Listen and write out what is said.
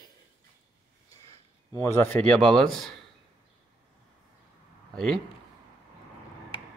Vamos aferir a balança. Aí.